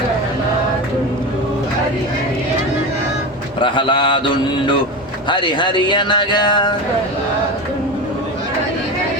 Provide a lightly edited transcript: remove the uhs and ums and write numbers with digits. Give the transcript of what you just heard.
ప్రహ్లాదుండు హరి హరి అనగా.